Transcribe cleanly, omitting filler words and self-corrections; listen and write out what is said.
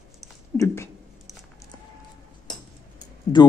De B. De.